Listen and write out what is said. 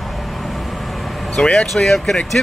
So we actually have connectivity.